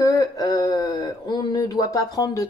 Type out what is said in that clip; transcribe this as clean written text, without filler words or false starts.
On ne doit pas prendre de